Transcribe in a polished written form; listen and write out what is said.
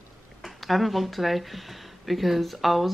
I haven't vlogged today because I was